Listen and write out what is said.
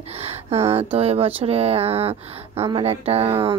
তো এবছরে আমার একটা